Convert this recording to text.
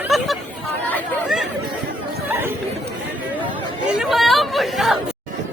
Elim ayağım boşaldı.